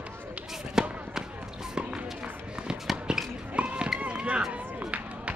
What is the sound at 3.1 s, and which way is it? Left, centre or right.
Basketball bounce, centre.